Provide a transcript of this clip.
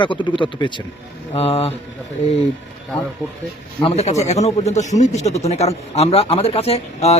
কতটুকু তথ্য পেয়েছেন? এই আমাদের কাছে এখনো পর্যন্ত সুনির্দিষ্ট তথ্য নেই, কারণ আমাদের কাছে।